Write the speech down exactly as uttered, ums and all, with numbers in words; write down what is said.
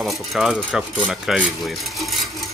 Pokazati kako to na kraju izgleda.